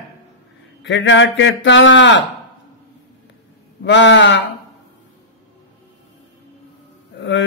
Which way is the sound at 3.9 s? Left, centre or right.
Left.